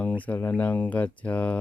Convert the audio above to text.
สรณัง คัจฉา